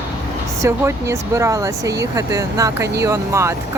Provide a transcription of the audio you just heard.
Сьогодні збиралася їхати на каньйон Матка.